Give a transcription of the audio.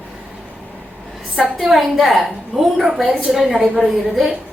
சக்தி வாய்ந்த 3 பயிற்சிகள் நடைபெறுகிறது.